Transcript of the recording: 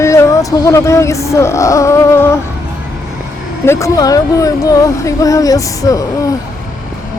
저거라도 해야겠어. 아, 네컷 말고 이거 해야겠어.